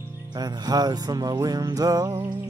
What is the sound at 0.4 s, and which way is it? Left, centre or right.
Music, right.